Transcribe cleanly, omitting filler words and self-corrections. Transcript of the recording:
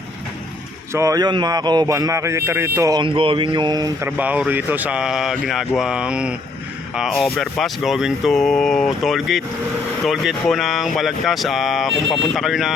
So yun mga kauban, makikita rito ongoing yung trabaho rito sa ginagawang overpass going to toll gate. Toll gate po ng Balagtas. Kung papunta kayo na